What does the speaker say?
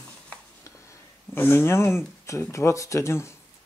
У меня 21.